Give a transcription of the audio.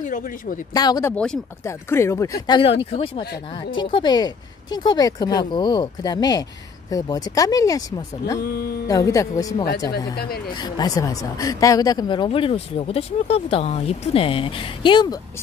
러블리 심어도 이쁘. 나 여기다 뭐 그래, 러블. 나 여기다 언니 그거 심었잖아. 팅커벨 금하고 그다음에 그 뭐지, 까멜리아 심었었나? 나 여기다 그거 심어갔잖아. 맞아, 까멜리아 심었. 맞아. 나 여기다 그러면 러블리 로즈를 여기다 심을까 보다. 이쁘네. 얘는.